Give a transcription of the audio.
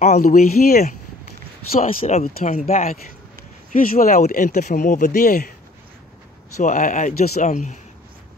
All the way here. So I said I would turn back. Usually I would enter from over there. So I just